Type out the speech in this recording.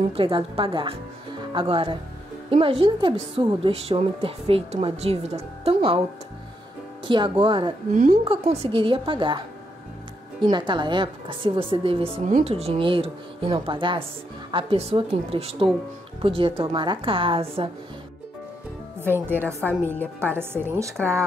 O empregado pagar. Agora, imagina que absurdo este homem ter feito uma dívida tão alta que agora nunca conseguiria pagar. E naquela época, se você devesse muito dinheiro e não pagasse, a pessoa que emprestou podia tomar a casa, vender a família para serem escravos.